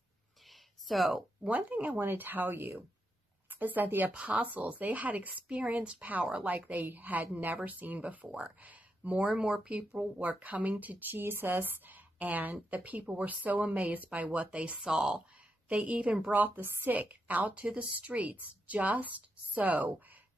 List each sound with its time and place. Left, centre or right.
0.5 s a sound: centre
1.5 s speech: right
2.0 s a woman's voice: right
4.1 s a woman's voice: right
9.3 s speech: centre
10.1 s a woman's voice: right
14.8 s speech: centre
15.7 s a woman's voice: right
16.3 s speech: right